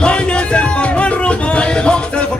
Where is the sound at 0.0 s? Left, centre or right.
Left.